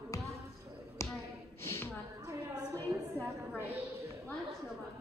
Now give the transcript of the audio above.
Left, right, left, swing, step, right, left, heel.